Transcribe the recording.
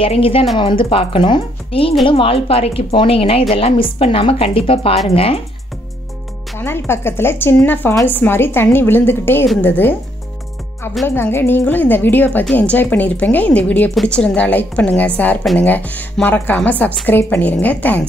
இறங்கி தான் நம்ம வந்து பார்க்கணும். நீங்களும் வால்பாறைக்கு போனீங்கன்னா இதெல்லாம் மிஸ் பண்ணாமல் கண்டிப்பாக பாருங்கள். டனல் பக்கத்தில் சின்ன ஃபால்ஸ் மாதிரி தண்ணி விழுந்துக்கிட்டே இருந்தது. அவ்வளோதாங்க. நீங்களும் இந்த வீடியோ பற்றி என்ஜாய் பண்ணியிருப்பீங்க. இந்த வீடியோ பிடிச்சிருந்தா லைக் பண்ணுங்கள், ஷேர் பண்ணுங்கள், மறக்காமல் சப்ஸ்கிரைப் பண்ணிடுங்க. Thanks.